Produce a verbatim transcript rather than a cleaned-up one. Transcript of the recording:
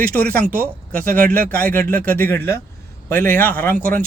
ही story सांगतो, कसं घडलं, काय घडलं, कधी घडलं. पहिले ह्या हरामखोरांची.